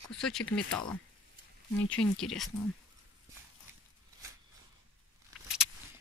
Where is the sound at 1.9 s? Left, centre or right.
Centre.